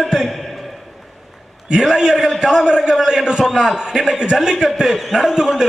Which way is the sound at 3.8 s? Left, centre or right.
Centre.